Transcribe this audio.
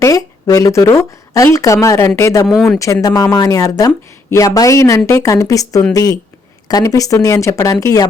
అంటే వెలుతురు. అల్ కమర్ అంటే the moon, చందమామ అని అర్థం. యబైన్ అంటే కనిపిస్తుంది, కనిపిస్తుంది అని చెప్పడానికి.